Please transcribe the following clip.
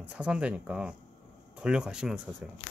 사선되니까 돌려가시면서 하세요.